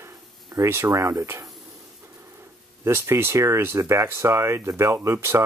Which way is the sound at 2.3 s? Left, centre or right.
Right.